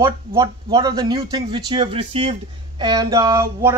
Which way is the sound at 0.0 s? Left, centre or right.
Centre.